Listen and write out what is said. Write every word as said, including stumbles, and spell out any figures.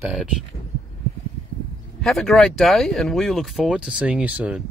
Badge. Have a great day, and we look forward to seeing you soon.